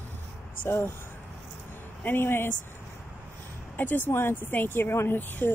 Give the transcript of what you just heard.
So, anyways, I just wanted to thank everyone who